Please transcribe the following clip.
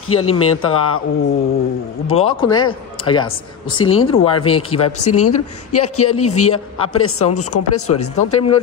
Aqui alimenta lá o bloco, né? Aliás, o cilindro, o ar vem aqui e vai pro cilindro, e aqui alivia a pressão dos compressores. Então terminou.